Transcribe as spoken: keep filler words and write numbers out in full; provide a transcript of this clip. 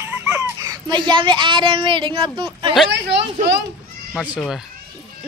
Mày ra với ai đang về để ngọt tu. Xuống xuống. Mặt sửa.